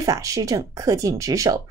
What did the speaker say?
法施政，恪尽职守。